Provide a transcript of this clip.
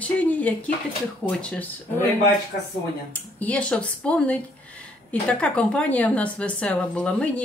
Які таки хочеш. Ой. Рибачка Соня. Є що вспомнить. І така компанія в нас весела була. Ми